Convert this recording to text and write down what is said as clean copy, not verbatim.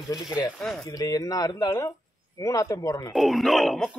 சொல்லிக்கிறேன். இதுல என்ன இருந்தாலும் மூணாத்தம் போடணும். நமக்கு.